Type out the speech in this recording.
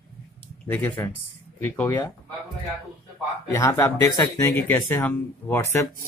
देखिए friends, click हो गया। यहाँ पे आप देख सकते हैं कि कैसे हम व्हाट्सएप।